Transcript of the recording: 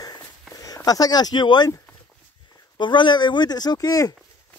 I think that's you one. We've run out of wood, it's okay.